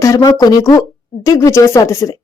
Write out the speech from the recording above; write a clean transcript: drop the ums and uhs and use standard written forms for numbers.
ಧರ್ಮ ಕೊನೆಗೂ ದಿಗ್ವಿಜಯ ಸಾಧಿಸಿದೆ.